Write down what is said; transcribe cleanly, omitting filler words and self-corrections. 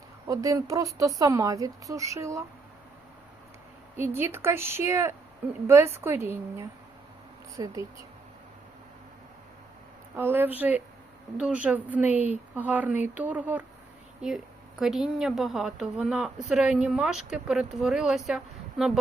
Один просто сама відсушила. І дітка ще без коріння сидить. Але вже дуже в неї гарний тургор і коріння багато. Вона з реанімашки перетворилася на